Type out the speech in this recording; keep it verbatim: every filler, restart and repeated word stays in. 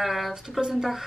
W stu procentach.